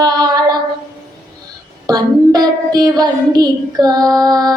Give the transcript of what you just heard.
പണ്ടത്തെ വണ്ടിക്കാ.